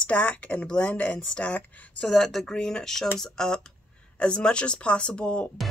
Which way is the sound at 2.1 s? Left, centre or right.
Centre.